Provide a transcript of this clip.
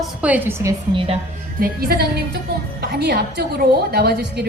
수고해 주시겠습니다. 네, 이사장님 조금 많이 앞쪽으로 나와주시기를.